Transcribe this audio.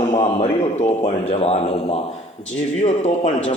મર્યો તો પણ જવાનોમાં, જીવ્યો તો પણ.